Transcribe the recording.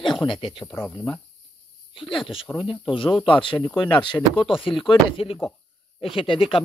Δεν έχουν τέτοιο πρόβλημα. Χιλιάδες χρόνια το ζώο, το αρσενικό είναι αρσενικό, το θηλυκό είναι θηλυκό. Έχετε δει